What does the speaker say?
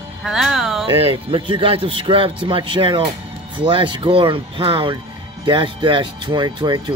Hello. Hey, make sure you guys subscribe to my channel, Flash Gordon Pound dash dash 2022.